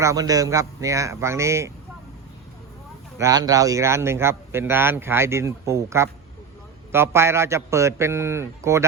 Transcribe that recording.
เราเหมือนเดิมครับเนี่ยฮะฝั่งนี้ ร้านเราอีกร้านหนึ่งครับ เป็นร้านขายดินปลูกครับ ต่อไปเราจะเปิดเป็นโกดัง